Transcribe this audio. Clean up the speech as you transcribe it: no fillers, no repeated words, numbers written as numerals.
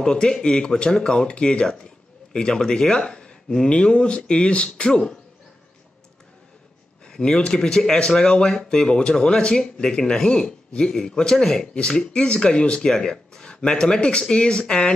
होते हैं, एक वचन काउंट किए जाते हैं। एग्जाम्पल देखिएगा, news is true, news के पीछे एस लगा हुआ है तो ये बहुवचन होना चाहिए, लेकिन नहीं, ये एक वचन है, इसलिए इज का यूज किया गया। Mathematics is an